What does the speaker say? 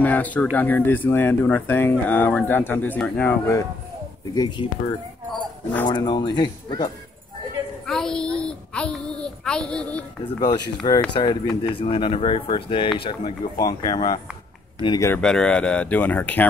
Master. We're down here in Disneyland doing our thing. We're in downtown Disney right now with the gatekeeper and the one and only. Hey, look up. Hi. Isabella, she's very excited to be in Disneyland on her very first day. She's acting like goofball on camera. We need to get her better at doing her camera.